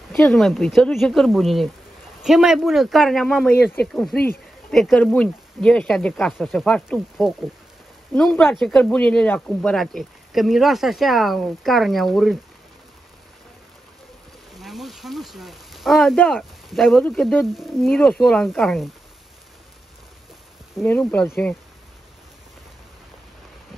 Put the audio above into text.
Ce să mai pui? Să duce cărbunile. Ce mai bună carnea, mamă, este când frigi pe cărbuni de ăștia de casă, să faci tu focul. Nu-mi place cărbunile alea cumpărate, că miroase așa carnea urât. Mai mult și nu se. A, da, ai văzut că dă mirosul ăla în carne. Mie nu-mi place.